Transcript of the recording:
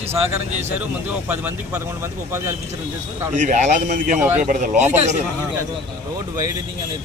సహకారం చేశారు. ముందు ఒక 10 మందికి 11 మందికి ఉపాధి కల్పించడం చేసుకుని రావడం. ఇది వేలాది మందికి ఏమో ఉపయోగపడుతుంది లోపల. రోడ్డు వైడనింగ్ అనేది.